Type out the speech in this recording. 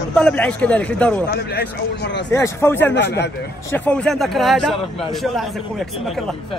وطلب العيش كذلك للضرورة. طلب العيش أول مرة. يا شيخ فوزان، ما شاء الله الشيخ فوزان ذكر هذا. وان شاء الله يعزك خويا، سماك الله.